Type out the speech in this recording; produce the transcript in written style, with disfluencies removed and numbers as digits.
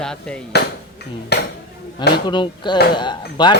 মানে কোনো বাট।